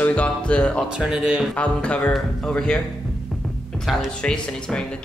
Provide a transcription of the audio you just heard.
So we got the alternative album cover over here with Tyler's face, and he's wearing the